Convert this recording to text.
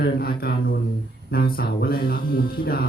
ริญอากานนท์นางสาววลัยลักษณ์มูลธิดา